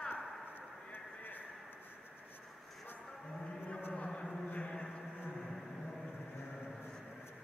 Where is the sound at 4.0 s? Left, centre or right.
Centre.